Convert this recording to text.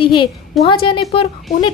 है। वहां जाने पर उन्हें।